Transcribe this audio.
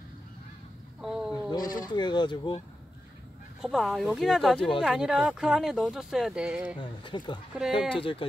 너무 뚱뚱해가지고. 거봐, 여기다 놔주는 게 아니라 그 안에 넣어줬어야 돼. 네, 그러니까 그래. 헤엄쳐 저기까지.